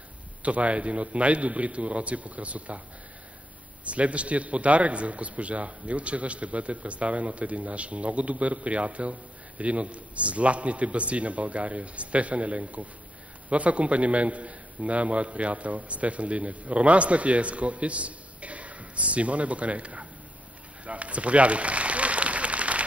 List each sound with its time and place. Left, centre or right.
0.4 s a man's voice: right
3.8 s a man's voice: right
20.8 s applause: right